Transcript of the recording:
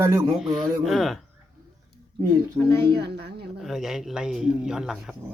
เลขหกเนี่ยเลขหก เออ มีศูนย์ ไล่ย้อนหลังเนี่ยเบิ่ง เอออย่าให้ไล่ย้อนหลังครับ